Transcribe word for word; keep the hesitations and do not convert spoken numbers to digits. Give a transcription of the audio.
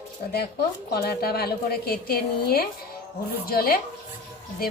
তো দেখো, কলাটা ভালো করে কেটে নিয়ে হলুদ জলে দেব।